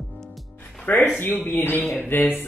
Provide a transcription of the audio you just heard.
First, you'll be needing this